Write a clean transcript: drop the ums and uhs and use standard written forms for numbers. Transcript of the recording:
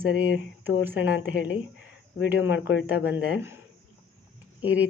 ಸರಿ ತೋರಿಸೋಣ ಅಂತ ಹೇಳಿ ವಿಡಿಯೋ ಮಾಡ್ಕೊಳ್ತಾ ಬಂದೆ. ಈ ರೀತಿ.